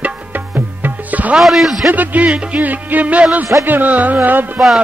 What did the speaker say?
ساری زندگی کی کی مل سکنا، پر۔